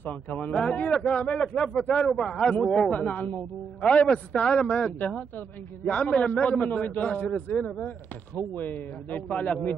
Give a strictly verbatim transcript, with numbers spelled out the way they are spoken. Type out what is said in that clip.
كمان. ما هاجي لك هعمل لك لفه تاني وبقى حاسبه. مو اتفقنا على الموضوع؟ أيوه بس تعالى ما اجي. انت هات أربعين جنيه. يا عم لما اجي ما تقطعش رزقنا بقى. لك هو بده يدفع لك مية.